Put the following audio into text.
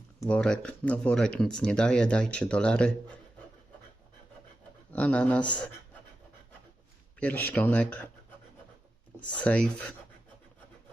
Worek, no worek nic nie daje, dajcie dolary. Ananas, pierścionek, safe.